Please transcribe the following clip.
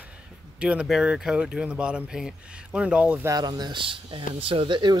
Doing the barrier coat, doing the bottom paint, learned all of that on this. And so it